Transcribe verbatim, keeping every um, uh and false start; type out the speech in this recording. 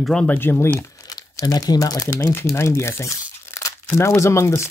Drawn by Jim Lee. And that came out like in nineteen ninety, I think. And that was among the,